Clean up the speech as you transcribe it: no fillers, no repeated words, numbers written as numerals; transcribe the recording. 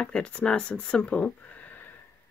Like that, it's nice and simple.